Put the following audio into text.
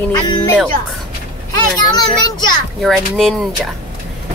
We need milk. Hey, I'm a ninja. You're a ninja.